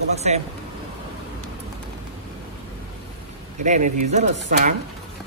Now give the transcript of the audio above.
Các bác xem. Cái đèn này thì rất là sáng.